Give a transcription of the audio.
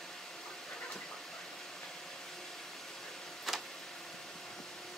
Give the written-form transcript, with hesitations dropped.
(no speech)